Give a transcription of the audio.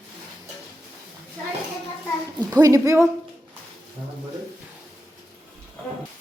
ફોઈને પીવો.